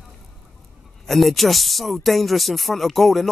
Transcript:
And they're just so dangerous in front of goal. They're not.